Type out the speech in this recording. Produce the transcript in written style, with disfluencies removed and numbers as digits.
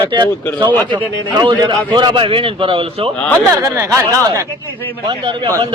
14 રૂપિયા. સોરાભાઈ વેણીને ભરાવેલું છે હો. 15 કરી નાખ, હાલ, જાઓ સાહેબ. 15 રૂપિયા.